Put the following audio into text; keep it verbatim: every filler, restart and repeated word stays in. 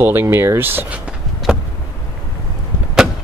Folding mirrors.